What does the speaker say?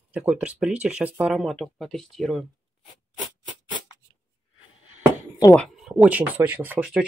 Такой вот распылитель. Сейчас по аромату потестирую. О, очень сочно, слушайте,